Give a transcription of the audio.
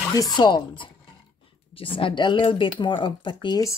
dissolved. Just add a little bit more of patis.